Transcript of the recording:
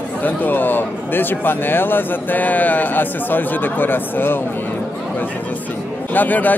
Tanto desde panelas até acessórios de decoração e coisas assim. Na verdade,